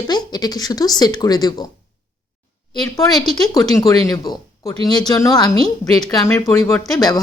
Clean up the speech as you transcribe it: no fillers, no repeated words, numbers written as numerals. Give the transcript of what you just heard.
এটাকে শুধু সেট করে দেব। এরপর এটিকে কোটিং করে নেব। কোটিংয়ের জন্য আমি ব্রেড ক্রামের পরিবর্তে ব্যবহার